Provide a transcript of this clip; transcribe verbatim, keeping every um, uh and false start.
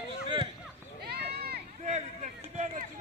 Дэвид, блядь, тебя.